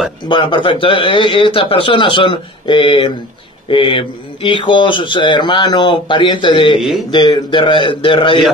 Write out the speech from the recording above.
Bueno, perfecto. Estas personas son hijos, hermanos, parientes de